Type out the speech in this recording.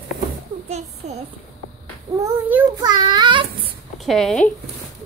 This is move you box. Okay.